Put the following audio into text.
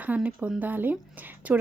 పొందాలి.